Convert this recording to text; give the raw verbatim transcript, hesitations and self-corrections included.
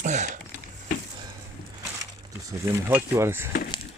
Tu sobie chodź tu, Ares.